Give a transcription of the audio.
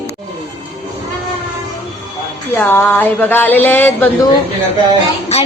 या, हे बघा, आलेले आहेत बंधू.